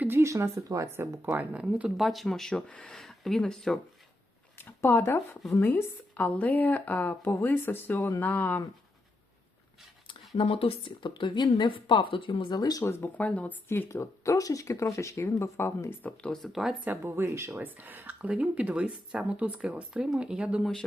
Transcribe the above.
Підвішена ситуація буквально. І ми тут бачимо, що він ось падав вниз, але повис ось на мотузці. Тобто він не впав, тут йому залишилось буквально от стільки, от трошечки-трошечки він би впав вниз. Тобто ситуація би вирішилась. Але він підвис, ця мотузка його стримує, і я думаю, що